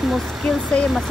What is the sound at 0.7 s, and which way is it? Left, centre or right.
Speech, centre.